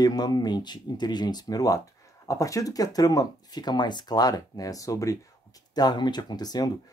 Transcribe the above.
Extremamente inteligente esse primeiro ato. A partir do que a trama fica mais clara, né, sobre o que está realmente acontecendo,